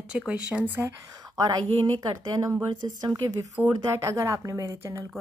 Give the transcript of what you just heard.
अच्छे क्वेश्चंस हैं और आइए इन्हें करते हैं नंबर सिस्टम के। बिफोर that अगर आपने मेरे चैनल को